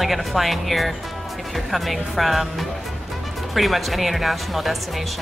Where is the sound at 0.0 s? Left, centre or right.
Centre.